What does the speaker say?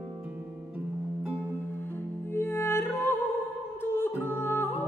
Vierum.